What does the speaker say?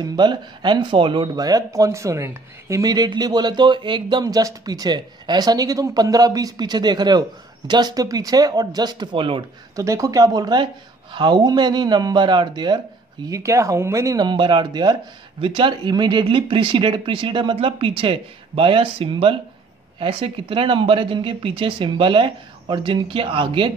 Symbol and followed by a consonant. Immediately बोले तो एकदम जस्ट पीछे, ऐसा नहीं कि तुम 15-20 पीछे देख रहे हो, जस्ट पीछे और जस्ट फॉलोड। तो देखो क्या बोल रहा है, how many number are there, ये क्या है, how many number are there which are immediately preceded, preceded मतलब पीछे, bye a symbol. ऐसे कितने नंबर है जिनके पीछे सिंबल है और जिनके आगे।